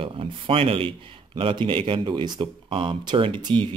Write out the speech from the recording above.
And finally, another thing that you can do is to turn the TV.